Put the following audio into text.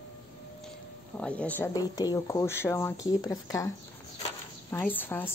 Olha, já deitei o colchão aqui pra ficar mais fácil.